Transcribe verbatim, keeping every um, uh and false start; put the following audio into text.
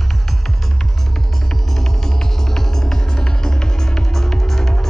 (no speech)